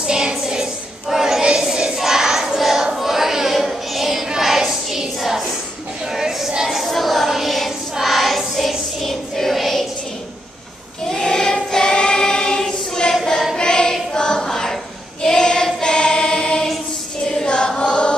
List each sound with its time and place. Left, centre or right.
0.0 s child singing: centre
1.0 s choir: centre
1.4 s a sound: centre
6.7 s child singing: centre
11.1 s choir: centre